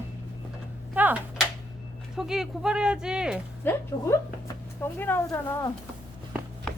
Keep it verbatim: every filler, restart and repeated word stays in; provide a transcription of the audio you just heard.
야, 저기 고발해야지. 네? 저거요? 연기 나오잖아.